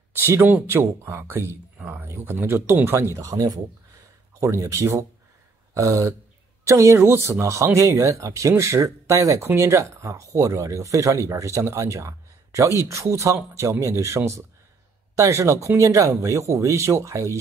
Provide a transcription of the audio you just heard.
其中就可以有可能就洞穿你的航天服或者你的皮肤。正因如此呢，航天员平时待在空间站或者这个飞船里边是相对安全啊，只要一出舱就要面对生死。但是呢，空间站维护维修还有一